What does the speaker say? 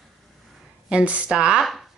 And stop.